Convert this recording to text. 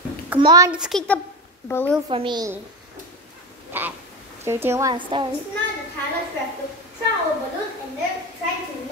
Come on, just kick the balloon for me. Okay. 3, 2, 1, start. It's not the challenge, we have to throw our balloon and then try to.